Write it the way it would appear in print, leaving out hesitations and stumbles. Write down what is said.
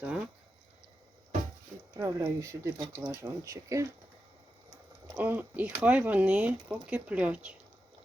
Так. Відправляю сюди баклажанчики. О, і хай вони покиплять.